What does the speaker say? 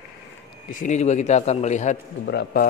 Di sini juga kita akan melihat beberapa